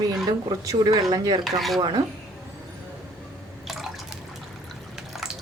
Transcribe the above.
വീണ്ടും കുറച്ചുകൂടി വെള്ളം ചേർക്കാൻ പോവാണ്.